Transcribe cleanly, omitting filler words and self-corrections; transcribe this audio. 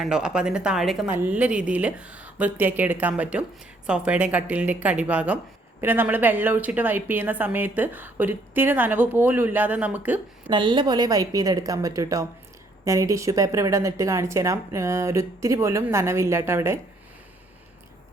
കണ്ടോ? അപ്പോൾ അതിന്റെ താഴെയൊക്കെ നല്ല രീതിയിൽ വൃത്തിയാക്കി എടുക്കാൻ പറ്റും, സോഫയുടെയും കട്ടിലിന്റെയൊക്കെ അടിഭാഗം. പിന്നെ നമ്മൾ വെള്ളം ഒഴിച്ചിട്ട് വൈപ്പ് ചെയ്യുന്ന സമയത്ത് ഒരിത്തിരി നനവ് പോലും ഇല്ലാതെ നമുക്ക് നല്ല പോലെ വൈപ്പ് ചെയ്തെടുക്കാൻ പറ്റും കേട്ടോ. ഞാൻ ഈ ടിഷ്യൂ പേപ്പർ ഇവിടെ നിന്നിട്ട് കാണിച്ചു തരാം. ഒരിത്തിരി പോലും നനവില്ല കേട്ടോ അവിടെ.